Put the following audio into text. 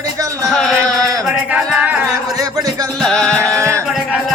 కల్లా, రేపు రేపటి కల్లా.